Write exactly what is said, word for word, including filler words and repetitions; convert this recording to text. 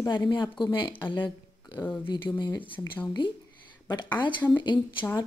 बारे में आपको मैं अलग वीडियो में समझाऊंगी, बट आज हम इन चार।